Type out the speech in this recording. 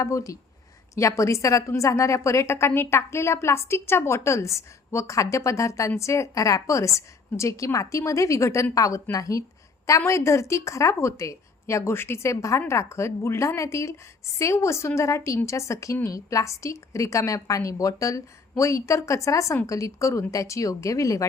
राबवली. या परिसरातून जाणाऱ्या पर्यटकांनी टाकलेल्या प्लास्टिकच्या बॉटल्स व खाद्यपदार्थांचे रॅपर्स, जे की मातीमध्ये विघटन पावत नाहीत, त्यामुळे धरती खराब होते. या गोष्टीचे भान राखत बुलढाण्यातील सेव्ह वसुंधरा टीमच्या सखींनी प्लास्टिक, रिकाम्या पाणी बॉटल व इतर कचरा संकलित करून त्याची योग्य विल्हेवाट.